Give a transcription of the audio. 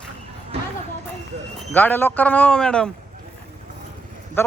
गाड्या लॉक करा ना हो मॅडम.